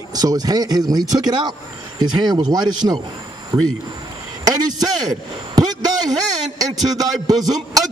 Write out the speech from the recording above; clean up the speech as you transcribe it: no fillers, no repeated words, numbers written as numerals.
So his hand, when he took it out, his hand was white as snow. Read. And he said, put thy hand into thy bosom.